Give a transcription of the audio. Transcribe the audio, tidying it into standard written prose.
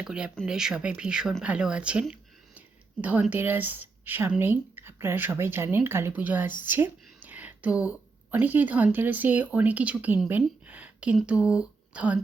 করি আপনারা সবাই ভীষণ ভালো আছেন। ধনতেরাস সামনেই, আপনারা সবাই জানেন কালী পুজো আসছে। তো অনেকেই ধনতেরাসে অনেক কিছু কিনবেন, কিন্তু।